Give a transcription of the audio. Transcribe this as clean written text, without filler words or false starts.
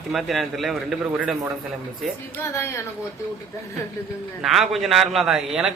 மாற்றி என்னன்னு தெரியல, இவங்க ரெண்டு பேரும் ஒரே டைம் உடம்பு சரியில்லாம போயிடுச்சு. சிவா தான் எனக்கு ஒத்தி விட்டுட்டாங்க. நான் கொஞ்சம் நார்மலாக தான் எனக்கு.